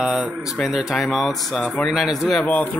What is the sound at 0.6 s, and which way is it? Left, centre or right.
Speech, centre.